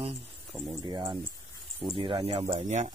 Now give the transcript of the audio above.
kemudian butirannya banyak.